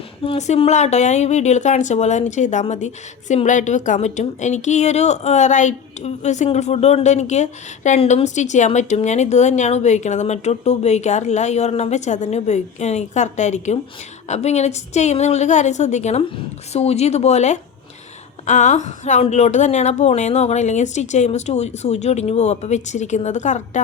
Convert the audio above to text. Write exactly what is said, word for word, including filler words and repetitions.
സിമ്പിളാട്ടോ. ഞാൻ ഈ വീഡിയോയിൽ കാണിച്ച പോലെ തന്നെ ചെയ്താൽ മതി, സിമ്പിളായിട്ട് വെക്കാൻ പറ്റും. എനിക്ക് ഈ ഒരു right single food കൊണ്ട് എനിക്ക് രണ്ടും സ്റ്റിച്ച് ചെയ്യാൻ പറ്റും. ഞാൻ ഇത് തന്നെയാണ് ഉപയോഗിക്കുന്നത്, മറ്റൊട്ടും ഉപയോഗിക്കാറില്ല. ഈ ഒരെണ്ണം വെച്ചാൽ തന്നെ ഉപയോഗിക്കും, എനിക്ക് കറക്റ്റായിരിക്കും. അപ്പോൾ ഇങ്ങനെ ചെയ്യുമ്പോൾ നിങ്ങളൊരു കാര്യം ശ്രദ്ധിക്കണം, സൂചി ഇതുപോലെ ആ റൗണ്ടിലോട്ട് തന്നെയാണ് പോണേന്ന് നോക്കണം. ഇല്ലെങ്കിൽ സ്റ്റിച്ച് ചെയ്യുമ്പോൾ സൂചി ഒടിഞ്ഞു പോകും. അപ്പോൾ വെച്ചിരിക്കുന്നത് കറക്റ്റ്.